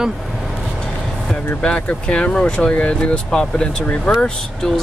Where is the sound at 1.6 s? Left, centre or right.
Left.